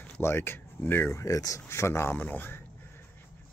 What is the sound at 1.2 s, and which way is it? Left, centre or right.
Speech, left.